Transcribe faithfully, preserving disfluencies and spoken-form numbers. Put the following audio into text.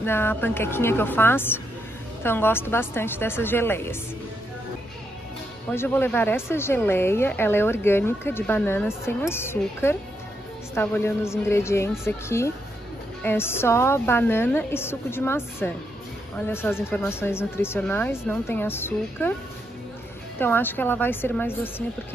Da panquequinha que eu faço. Então, gosto bastante dessas geleias. Hoje eu vou levar essa geleia, ela é orgânica, de banana sem açúcar. Estava olhando os ingredientes aqui, é só banana e suco de maçã. Olha só as informações nutricionais, não tem açúcar. Então acho que ela vai ser mais docinha porque